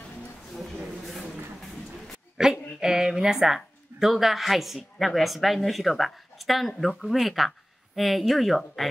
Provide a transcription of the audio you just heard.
はい、皆さん動画配信名古屋芝居の広場北六名館、いよいよ、